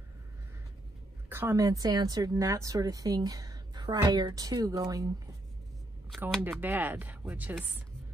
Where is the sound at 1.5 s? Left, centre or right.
Right.